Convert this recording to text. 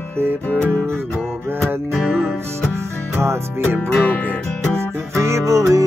Paper, it was more bad news. Hearts being broken and people being.